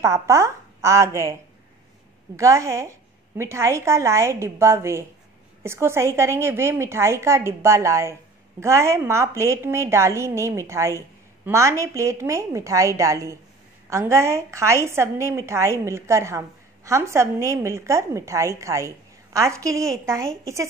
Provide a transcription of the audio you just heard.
पापा आ गए। ग है मिठाई का लाए डिब्बा वे, इसको सही करेंगे, वे मिठाई का डिब्बा लाए। घ है माँ प्लेट में डाली ने मिठाई, माँ ने प्लेट में मिठाई डाली। अंग है खाई सबने मिठाई मिलकर हम सबने मिलकर मिठाई खाई। आज के लिए इतना है। इसे।